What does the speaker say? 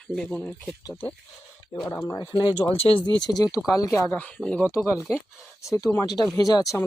বেগুনের ক্ষেতটাতে। এবার আমরা এখানে জলসেচ দিয়েছি, যেহেতু কালকে মানে গতকালকে, সেহেতু মাটিটা ভেজা আছে।